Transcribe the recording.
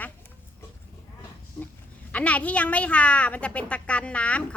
อันไหนที่ยังไม่ทา มันจะเป็นตะกันน้ำ